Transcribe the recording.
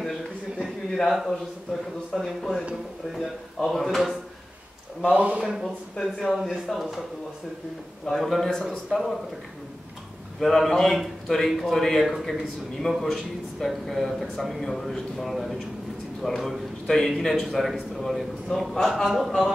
Že ty si v tej chvíli rátal, že sa to ako dostane úplne do popredia, alebo teda malo to ten potenciál, nestalo sa to vlastne tým. A podľa mňa sa to stalo, ako tak veľa ľudí, ktorí ako keby sú mimo Košíc, tak sami mi hovorili, že to malo najväčšiu publicitu, alebo že to je jediné, čo zaregistrovali ako No áno, ale.